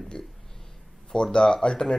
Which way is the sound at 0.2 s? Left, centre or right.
Centre.